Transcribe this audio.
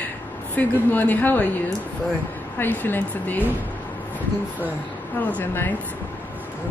Say good morning. How are you? Fine. How are you feeling today? Feeling fine. How was your night?